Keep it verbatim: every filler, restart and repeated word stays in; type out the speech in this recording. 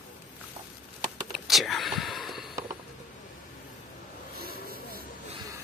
Ch.